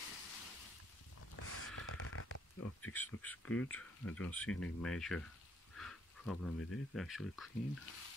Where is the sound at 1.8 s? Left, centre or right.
Left.